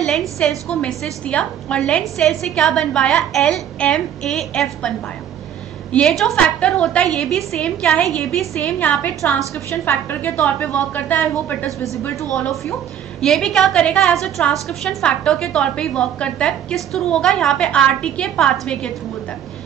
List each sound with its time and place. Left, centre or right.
0.0 s a woman's voice: centre
6.3 s a woman's voice: centre
9.2 s a woman's voice: left
13.2 s a woman's voice: centre